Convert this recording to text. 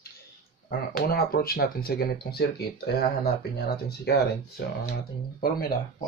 Ang unang approach natin sa ganitong circuit ay hahanapin nga natin si current. So, ang ating formula,